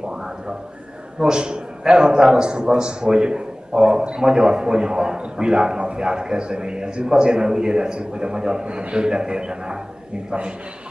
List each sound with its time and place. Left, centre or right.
0.1 s a sound: centre
1.2 s a man's voice: right
10.3 s a man's voice: right